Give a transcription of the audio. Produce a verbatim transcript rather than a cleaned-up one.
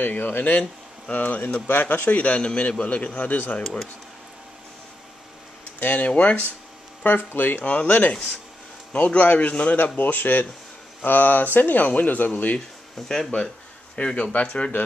There you go. And then uh, in the back, I'll show you that in a minute, but look at how this is how it works. And it works perfectly on Linux. No drivers, none of that bullshit. Uh, same thing on Windows, I believe. Okay, but here we go, back to our desk.